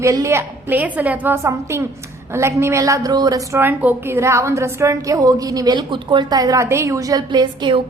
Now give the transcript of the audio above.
ಎಲ್ಲಿ ಪ್ಲೇಸಲ್ಲಿ ಅಥವಾ ಸಮಥಿಂಗ್ ಲೈಕ್ ನೀವೆಲ್ಲಾದ್ರೂ ರೆಸ್ಟೋರೆಂಟ್ಗೆ ಹೋಗಿದ್ರೆ ಆ ಒಂದು ರೆಸ್ಟೋರೆಂಟ್ಗೆ ಹೋಗಿ ನೀವು ಎಲ್ಲಿ ಕುತ್ಕೊಳ್ತಾ ಇದ್ರೆ ಅದೇ ಯೂಶುವಲ್ ಪ್ಲೇಸ್ಗೆ.